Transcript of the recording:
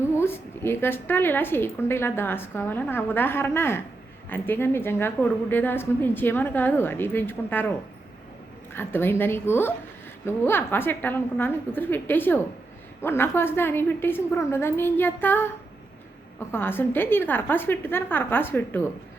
నువ్వు ఏ కష్టాలు ఇలా చేయకుండా ఇలా దాచుకోవాలని నా ఉదాహరణ. అంతేగాని నిజంగా కోడిగుడ్డే దాచుకుని పెంచేయమని కాదు, అది పెంచుకుంటారు. అర్థమైందా నీకు? నువ్వు అరకాసు పెట్టాలనుకున్నావు, నీ కూతురు పెట్టేసావు. ఉన్న కాసు దాన్ని పెట్టేసి ఇంక రెండో దాన్ని ఏం చేస్తావు? ఒక కాసు ఉంటే దీనికి అరకాసు పెట్టు, దానికి అరకాసు పెట్టు.